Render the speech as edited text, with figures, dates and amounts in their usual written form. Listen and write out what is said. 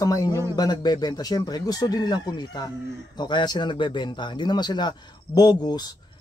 Samain yung iba nagbebenta. Siyempre, gusto din nilang kumita. O, kaya sila nagbebenta. Hindi naman sila bogus.